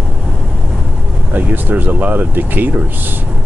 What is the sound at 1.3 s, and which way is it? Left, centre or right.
Speech, right.